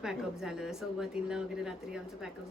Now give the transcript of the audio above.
Pack up झालं. 3:15ला वगैरे रात्री आमचं पॅकअप.